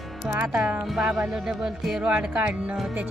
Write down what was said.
आता बाबाला डबल ते रॉड काढणं, त्याच्या.